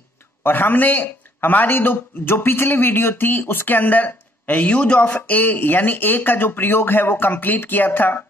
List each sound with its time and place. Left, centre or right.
0.4 s a man's voice: left